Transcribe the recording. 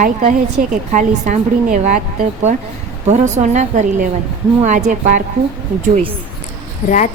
ભાઈ કહે છે કે ખાલી સાંભળીને વાત પર ભરોસો ના કરી લેવાય. હું આજે પારખું જોઈશ. રાત.